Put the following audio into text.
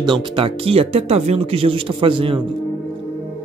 Que está aqui até está vendo o que Jesus está fazendo.